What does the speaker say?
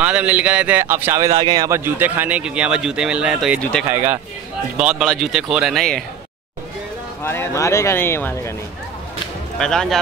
वहाँ से हम निकल रहे थे, अब शावेद आ गए यहाँ पर जूते खाने, क्योंकि यहाँ पर जूते मिल रहे हैं तो ये जूते खाएगा। बहुत बड़ा जूते खोर है ना ये। मारेगा नहीं, मारेगा नहीं। फैजान जा।